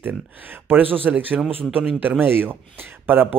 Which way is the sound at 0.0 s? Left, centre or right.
Right.